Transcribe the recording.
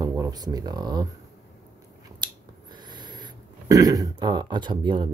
상관없습니다. 참 미안합니다.